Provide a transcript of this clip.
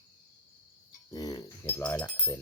เรียบร้อยละ เสร็จ